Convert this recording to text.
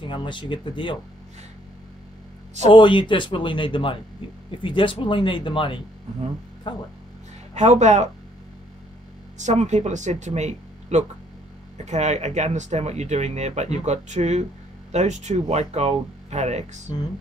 Unless you get the deal. Or you desperately need the money. If you desperately need the money, cull it. How about some people have said to me, look, okay, I understand what you're doing there, but you've got those two white gold Pateks.